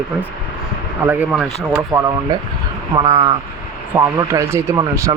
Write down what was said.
Friends. అలాగే మన Insta కూడా ఫాలో అవ్వండి. మన ఫామ్లో ట్రయల్స్ అయితే మన ఇన్స్టాలో.